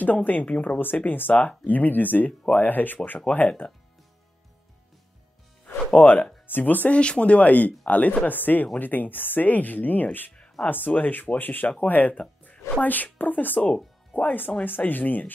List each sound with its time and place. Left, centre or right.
0.0 s speech: left
0.7 s speech: left
5.9 s speech: left
7.0 s speech: left
7.3 s speech: left
11.8 s music: left
12.8 s speech: left